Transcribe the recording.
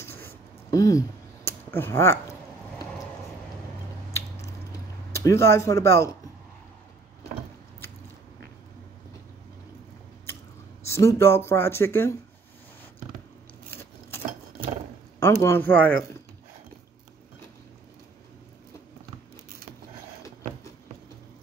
It's hot. You guys heard about Snoop Dogg fried chicken? I'm going to try it.